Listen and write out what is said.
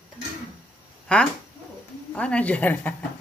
Ha? Ah, nandiyan.